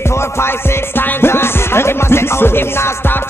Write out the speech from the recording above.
4, 5, 6 times. And him a say, oh, him not stop.